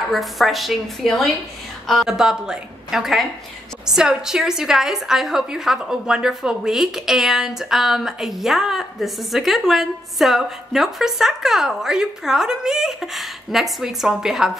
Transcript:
Refreshing feeling, the bubbly, okay? So cheers, you guys. I hope you have a wonderful week, and yeah, this is a good one. So no Prosecco. Are you proud of me? Next week's won't have.